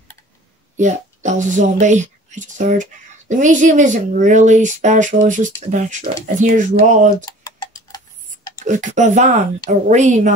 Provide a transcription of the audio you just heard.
Yeah, that was a zombie I just heard. The museum isn't really special, it's just an extra. And here's Rod, a van, a really.